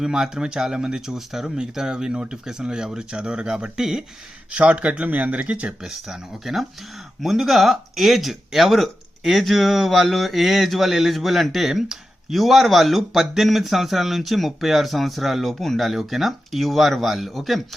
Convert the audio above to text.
ఇవి మాత్రమే చాలామంది చూస్తారు, మిగతావి నోటిఫికేషన్లో ఎవరు చదవరు కాబట్టి షార్ట్ కట్లు మీ అందరికీ చెప్పేస్తాను. ఓకేనా? ముందుగా ఏజ్, ఎవరు ఏజ్ వాళ్ళు, ఏ ఏజ్ వాళ్ళు ఎలిజిబుల్ అంటే యూఆర్ వాళ్ళు 18 సంవత్సరాల నుంచి 36 సంవత్సరాల లోపు ఉండాలి. ఓకేనా? యూఆర్ వాళ్ళు. ఓకే.